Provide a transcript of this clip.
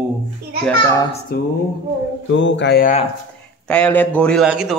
Di atas tuh kayak lihat gorila gitu.